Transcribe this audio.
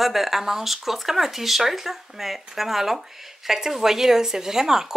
Robe à manches courtes. C'est comme un t-shirt, là, mais vraiment long. Fait que, tu sais, vous voyez, là, c'est vraiment court.